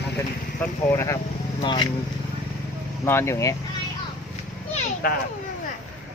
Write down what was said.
มันเป็นต้นโพนะครับ นอน นอนอยู่อย่างเงี้ย ต้า นึงอ่ะ